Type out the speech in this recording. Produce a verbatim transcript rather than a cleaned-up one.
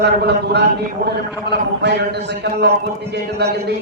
అడుగుల దూరాన్ని మూడు నిమిషముల ముప్పై రెండు సెకండ్లలో పూర్తి చేయడం జరిగింది.